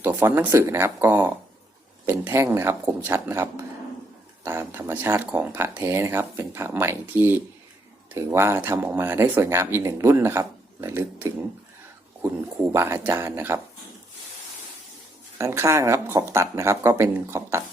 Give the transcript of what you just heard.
ตัวฟอนต์หนังสือนะครับก็ เป็นแท่งนะครับคมชัดนะครับ ตามธรรมชาติของพระแท้นะครับ เป็นพระใหม่ที่ ถือว่าทำออกมาได้สวยงามอีกหนึ่งรุ่นนะครับระลึกถึง คุณครูบาอาจารย์นะครับ ด้านข้างนะครับขอบตัดนะครับ ก็เป็นขอบตัด